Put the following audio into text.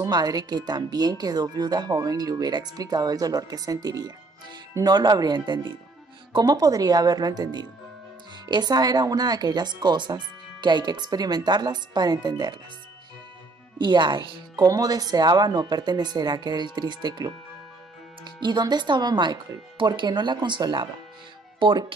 Madre, que también quedó viuda joven, le hubiera explicado el dolor que sentiría. No lo habría entendido. ¿Cómo podría haberlo entendido? Esa era una de aquellas cosas que hay que experimentarlas para entenderlas. Y ay, cómo deseaba no pertenecer a aquel triste club. ¿Y dónde estaba Michael? ¿Por qué no la consolaba? ¿Por